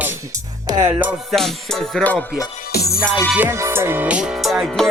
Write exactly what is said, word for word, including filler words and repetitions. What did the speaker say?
Elo zawsze zrobię. Najwięcej nut, najwięcej.